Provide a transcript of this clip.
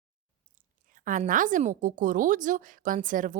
А на зиму кукурудзу консервують.